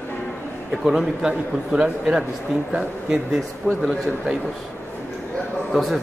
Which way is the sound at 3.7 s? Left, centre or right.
Right.